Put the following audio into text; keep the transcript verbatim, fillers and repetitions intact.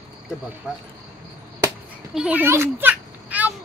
Ito bagpa.